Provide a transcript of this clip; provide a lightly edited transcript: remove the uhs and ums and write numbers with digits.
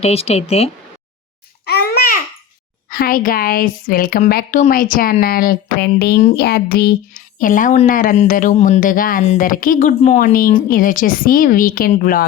Taste అయితే. Hi guys, welcome back to my channel Trending Yadvi. ఎలా ఉన్నారు అందరూ? ముందుగా అందరికీ గుడ్ మార్నింగ్. ఇది వచ్చేసి వీకెండ్ బ్లాగ్.